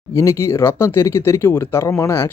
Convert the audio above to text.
இன்னைக்கு ரத்தம் தெறிக்க தெறிக்க ஒரு தரமான.